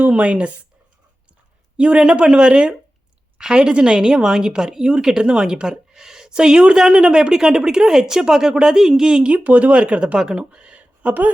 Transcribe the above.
2-. இவர் என்ன பண்ணுவார்? ஹைட்ரஜன் அயனியை வாங்கிப்பார், இவர்கிட்டேருந்து வாங்கிப்பார். ஸோ இவர் தான் நம்ம எப்படி கண்டுபிடிக்கிறோம்? ஹெச்சை பார்க்கக்கூடாது, இங்கேயும் இங்கேயும் பொதுவாக இருக்கிறத பார்க்கணும். அப்போ